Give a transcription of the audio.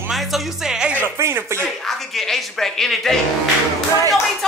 Man, so you saying Asia fiending for you? I could get Asia back any day. No, he